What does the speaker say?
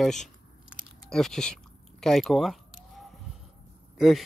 Eventjes kijken hoor. Dus.